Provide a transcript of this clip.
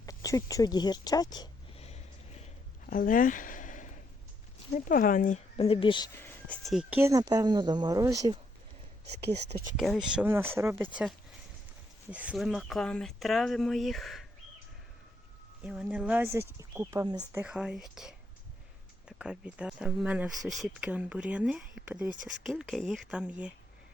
Чуть-чуть гірчать, але непогані. Вони більш стійкі, напевно, до морозів з кісточки. Ось що в нас робиться із слимаками. Травимо їх, і вони лазять і купами здихають. Така біда. Там в мене в сусідки он бур'яни, і подивіться, скільки їх там є.